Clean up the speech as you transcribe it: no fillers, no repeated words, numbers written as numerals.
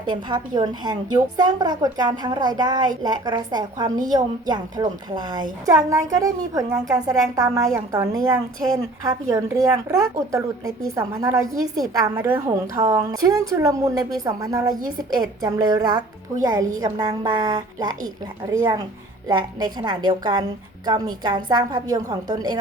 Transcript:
เป็นภาพยนตร์แห่งยุคสร้างปรากฏการณ์ทั้งรายได้ และกระแสความนิยมอย่างถล่มทลาย จากนั้นก็ได้มีผลงานการแสดงตามมาอย่างต่อเนื่อง เช่น ภาพยนตร์เรื่องรักอุตลุดในปี 2520 ตามมาด้วยหงส์ทอง ชื่นชุลมุนในปี 2521 จำเลยรัก ผู้ใหญ่ลีกับนางบา และอีกหลายเรื่อง และในขณะเดียวกันก็มีการสร้างภาพยนตร์ของตนเอง